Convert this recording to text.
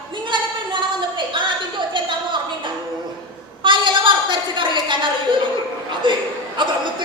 നിങ്ങൾ എന്നെ പെണ്ണാണോ വന്നപ്പോഴേ ആദ്യം ചോദിച്ചെന്താന്ന് ഓർമ്മയുണ്ടോ? അയല വറുത്തരച്ച് കറി വെക്കാൻ അറിയുമോ? അതെ, അത് അന്നത്തെ.